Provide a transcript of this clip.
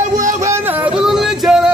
Egwu egwe na-agụlụ ichere.